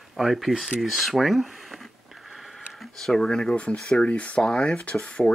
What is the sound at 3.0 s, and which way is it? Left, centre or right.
Speech, centre.